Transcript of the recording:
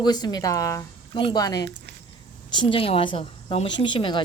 있습니다. 농부 안에 친정에 와서 너무 심심해가지고.